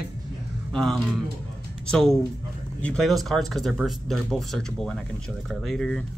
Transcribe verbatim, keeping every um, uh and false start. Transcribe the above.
Um, so you play those cards because they're burst, they're both searchable, and I can show that card later.